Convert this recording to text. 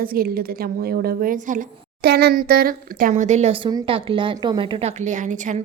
गेलेले होते, त्यामुळे एवढा वेळ झाला. त्यानंतर त्यामध्ये लसूण टाकला, टोमॅटो टाकले आणि छान.